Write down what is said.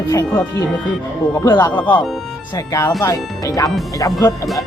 แข่งคนละทีมเลยคือผมกับเพื่อนรักแล้วก็แสกกาแล้วก็ไอ้ดำเพื่อน